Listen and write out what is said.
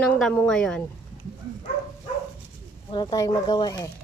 Ng damo ngayon. Wala tayong magawa eh.